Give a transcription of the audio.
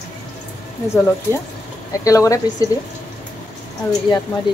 জলকীয়া একেলগতে পিচি দিম। আৰু ইয়াত মই দি